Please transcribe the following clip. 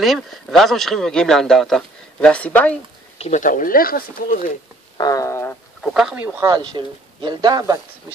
ואז ממשיכים ומגיעים לאנדרטה. והסיבה היא, כי אם אתה הולך לסיפור הזה, הכל כך מיוחד של ילדה בת.